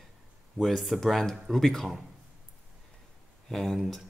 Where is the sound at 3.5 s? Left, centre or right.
Centre.